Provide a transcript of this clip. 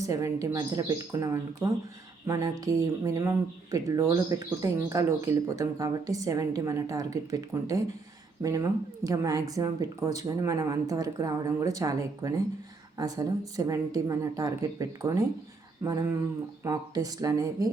70 మధ్యలో పెట్టుకున్నాం అనుకో, మనకి మినిమం లోలో పెట్టుకుంటే ఇంకా లోకి వెళ్ళిపోతాం. కాబట్టి 70 మన టార్గెట్ పెట్టుకుంటే మినిమం, ఇంకా మ్యాక్సిమం పెట్టుకోవచ్చు. కానీ మనం అంతవరకు రావడం కూడా చాలా ఎక్కువనే. అసలు 70 మన టార్గెట్ పెట్టుకొని మనం మాక్ టెస్ట్లు అనేవి.